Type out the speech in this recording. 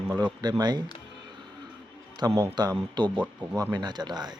มรดกได้ไหม ถ้ามองตามตัวบทผมว่าไม่น่าจะได้